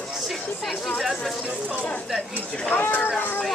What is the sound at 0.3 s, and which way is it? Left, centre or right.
Speech, centre.